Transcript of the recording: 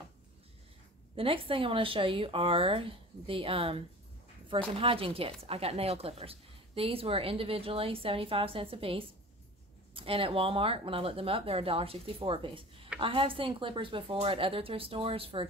The next thing I want to show you are the, for some hygiene kits. I got nail clippers. These were individually 75 cents a piece. And at Walmart, when I looked them up, they're $1.64 a piece. I have seen clippers before at other thrift stores for